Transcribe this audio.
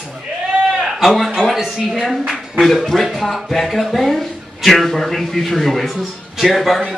Yeah! I want to see him with a Britpop backup band. Jared Bartman featuring Oasis. Jared Bartman.